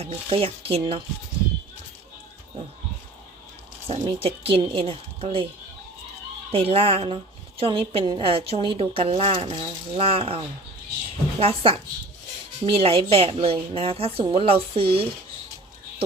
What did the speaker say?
มีก็อยากกินเนาะ สามีจะกินเองนะก็เลย ไปล่าเนาะช่วงนี้เป็นช่วงนี้ดูกันล่านะล่าเอา ล่าสัตว์ มีหลายแบบเลยนะคะถ้าสมมติเราซื้อ